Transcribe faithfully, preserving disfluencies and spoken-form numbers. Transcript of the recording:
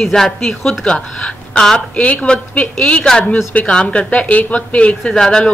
ज़ाती खुद का। आप एक वक्त पे एक आदमी उस पर काम करता है, एक वक्त पे एक से ज़्यादा लोग।